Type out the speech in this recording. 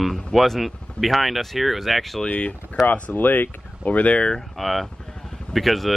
Wasn't behind us here, it was actually across the lake over there because